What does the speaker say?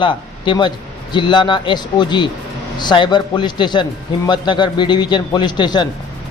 તેમજ જિલ્લાના SOG, cyber police station, Himmatnagar B division police station.